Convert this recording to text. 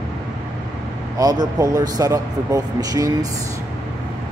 Auger puller set up for both machines.